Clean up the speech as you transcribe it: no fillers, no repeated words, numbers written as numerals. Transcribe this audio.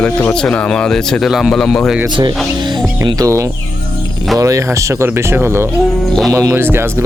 দেখতে পাচ্ছেন আমাদের ছেলে লম্বা লম্বা হয়ে গেছে, কিন্তু বড়ই হাস্যকর বিষয় হলো বোম্বাই মরিচ গাছগুলো।